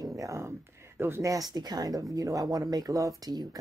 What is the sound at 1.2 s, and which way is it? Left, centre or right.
Speech, right.